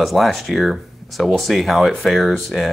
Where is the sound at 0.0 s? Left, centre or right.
Centre.